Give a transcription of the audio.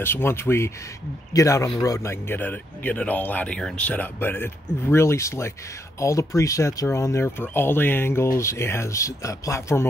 Once we get out on the road and I can get it all out of here and set up. But it's really slick. All the presets are on there for all the angles. It has a platform.